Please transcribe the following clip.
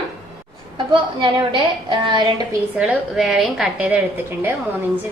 അപ്പോൾ ഞാനിവിടെ രണ്ട് പീസുകൾ വേറെയും കട്ട് ചെയ്ത് എടുത്തിട്ടുണ്ട്. 3 ഇഞ്ച്.